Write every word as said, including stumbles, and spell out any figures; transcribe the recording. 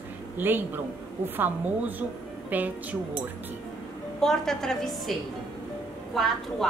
Lembram o famoso patchwork. Porta-travesseiro, quatro.